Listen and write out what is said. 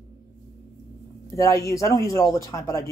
that I use. I don't use it all the time, but I do.